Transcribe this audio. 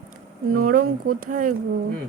নরম কোথায় গো?